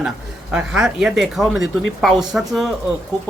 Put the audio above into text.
हा या देखावामध्ये तुम्ही पावसाचं खूप.